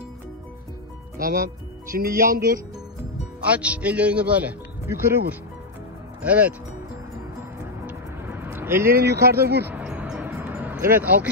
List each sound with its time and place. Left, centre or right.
1.9 s speech: right
3.4 s speech: centre
6.2 s speech: centre
7.8 s music: centre
8.9 s speech: right
9.7 s a sound: centre